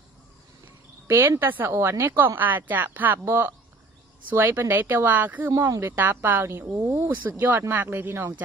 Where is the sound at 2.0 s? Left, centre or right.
Right.